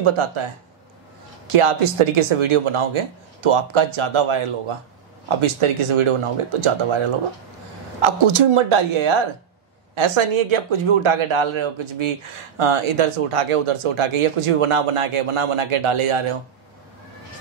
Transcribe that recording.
बताता है कि आप इस तरीके से वीडियो बनाओगे तो आपका ज़्यादा वायरल होगा, आप इस तरीके से वीडियो बनाओगे तो ज़्यादा वायरल होगा। आप कुछ भी मत डालिए यार, ऐसा नहीं है कि आप कुछ भी उठा के डाल रहे हो, कुछ भी इधर से उठा के उधर से उठा के, या कुछ भी बना बना के डाले जा रहे हो।